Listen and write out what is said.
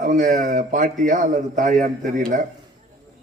அவங்க பாட்டியா அல்லது தாயான்னு தெரியல.